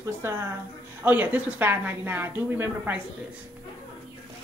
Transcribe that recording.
Was oh yeah, this was $5.99. I do remember the price of this.